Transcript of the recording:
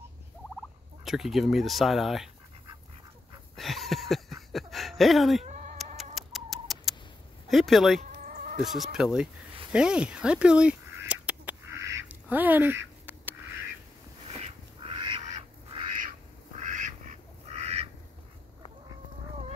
Turkey giving me the side eye. Hey, honey. Hey, Pilly. This is Pilly. Hey, hi, Pilly. Hi, honey.